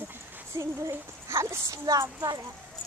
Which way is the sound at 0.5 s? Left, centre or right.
Right.